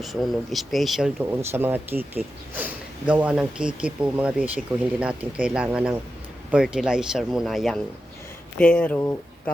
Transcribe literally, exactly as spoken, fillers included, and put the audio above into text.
Sunog, special doon sa mga kiki. Gawa ng kiki po, mga besi ko, hindi natin kailangan ng fertilizer muna yan. Pero